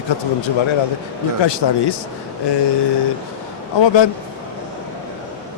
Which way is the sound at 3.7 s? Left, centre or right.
Left.